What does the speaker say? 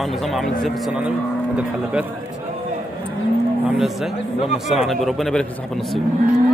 النظام عامل إزاي في الصلاة على النبي؟ ادي الحلبات عامله إزاي؟ اللهم صل على النبي، ربنا يبارك لصاحب النصيب.